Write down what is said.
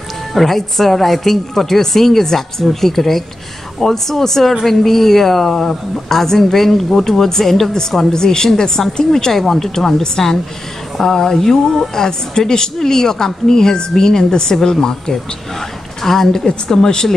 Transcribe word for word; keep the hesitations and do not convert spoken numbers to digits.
Right, sir. I think what you're saying is absolutely correct. Also, sir, when we, uh, as and when go towards the end of this conversation, there's something which I wanted to understand. Uh, you, as traditionally, your company has been in the civil market and it's commercial.